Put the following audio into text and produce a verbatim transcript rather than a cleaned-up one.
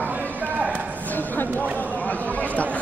来た。